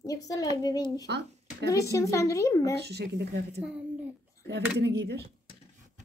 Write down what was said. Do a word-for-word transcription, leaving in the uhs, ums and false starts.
Yoksa lol bebeğin işi. Al. Dur, ışığını söndüreyim mi? Bak şu şekilde kıyafetini. Kıyafetini giydir.